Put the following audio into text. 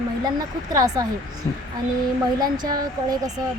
महिलांना खूप त्रास आहे आणि महिलांच्याकडे कसं.